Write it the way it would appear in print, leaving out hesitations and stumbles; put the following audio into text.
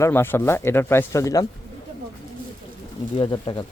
মাশাআল্লাহ। এটার প্রাইসটা দিলাম 2000 টাকা।